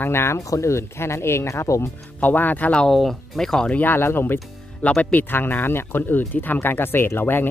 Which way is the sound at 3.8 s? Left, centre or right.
Left.